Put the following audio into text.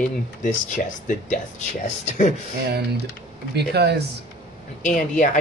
In this chest, the death chest. And because... And yeah, I